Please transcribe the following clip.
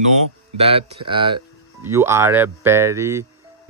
Know that you are a very